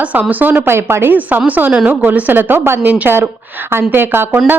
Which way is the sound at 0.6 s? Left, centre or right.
Right.